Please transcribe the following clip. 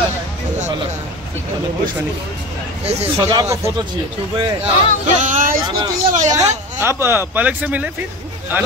सदा को फोटो चाहिए। हाँ, इसको चाहिए भाई। आप पलक से मिले फिर?